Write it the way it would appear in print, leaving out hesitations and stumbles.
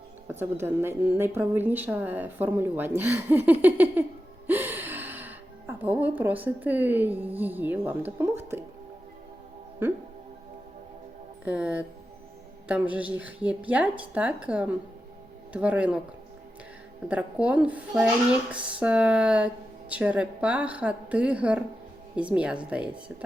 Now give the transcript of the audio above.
Оце буде найправильніше формулювання. Або ви просите її вам допомогти. М? Там же ж їх є п'ять, так, тваринок. Дракон, фенікс, черепаха, тигр і змія, здається.